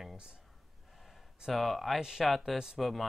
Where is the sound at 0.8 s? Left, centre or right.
Centre.